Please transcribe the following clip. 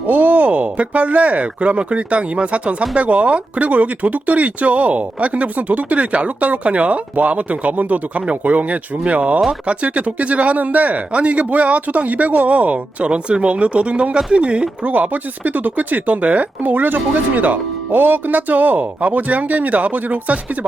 오, 108렙. 그러면 클릭당 24,300원. 그리고 여기 도둑들이 있죠. 아, 근데 무슨 도둑들이 이렇게 알록달록하냐? 뭐 아무튼 검은 도둑 한 명 고용해주면 같이 이렇게 도끼질을 하는데, 아니 이게 뭐야, 초당 200원. 저런 쓸모없는 도둑놈 같으니. 그리고 아버지 스피드도 끝이 있던데 한번 올려줘 보겠습니다. 끝났죠. 아버지 한 개입니다. 아버지를 혹사시키지.